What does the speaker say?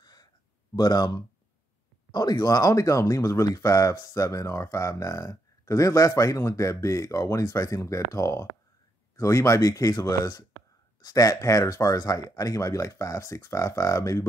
But I don't think Lima's really 5'7" or 5'9". Because in his last fight, he didn't look that big, or one of these fights, he didn't look that tall. So he might be a case of a stat pattern as far as height. I think he might be like 5'6", 5'5", maybe.